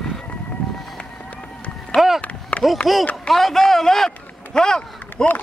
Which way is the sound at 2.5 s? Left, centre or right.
Left.